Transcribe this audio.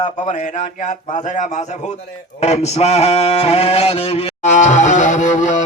పవనేనాన్యాత్ మాసయామాస భూతలే. ఓం స్వాహా. చండికాదేవి.